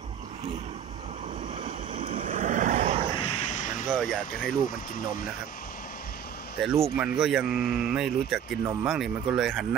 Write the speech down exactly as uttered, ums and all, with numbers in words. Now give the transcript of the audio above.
นี่ มันก็อยากจะให้ลูกมันกินนมนะครับ แต่ลูกมันก็ยังไม่รู้จักกินนมมั้งนี่มันก็เลยหันหน้า